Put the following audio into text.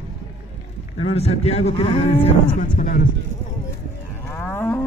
Hermano Santiago quiere agradecer unas cuantas palabras.